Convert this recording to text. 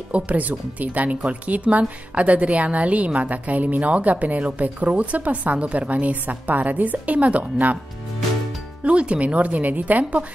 O presunti, da Nicole Kidman ad Adriana Lima, da Kylie Minogue a Penelope Cruz, passando per Vanessa Paradis e Madonna. L'ultima in ordine di tempo.